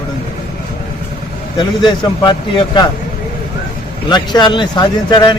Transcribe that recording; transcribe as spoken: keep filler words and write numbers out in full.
Telugu Desam party యొక్క లక్ష్యాలని సాధించడానికి.